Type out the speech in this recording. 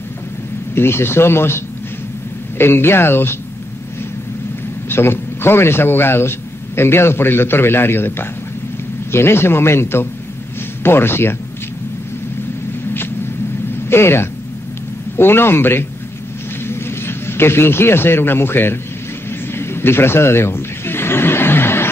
Y dice, somos enviados, somos jóvenes abogados enviados por el doctor Velario de Padua. Y en ese momento, Porcia era un hombre que fingía ser una mujer disfrazada de hombre.